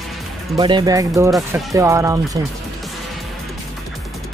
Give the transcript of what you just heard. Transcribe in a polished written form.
बड़े बैग दो रख सकते हो आराम से।